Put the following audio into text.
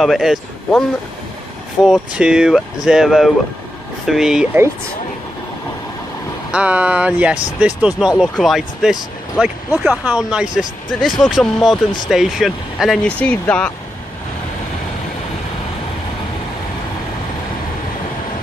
It is 142038. And yes, this does not look right. This, like, look at how nice this looks, a modern station, and then you see that.